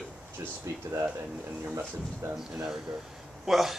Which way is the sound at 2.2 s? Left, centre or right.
Right.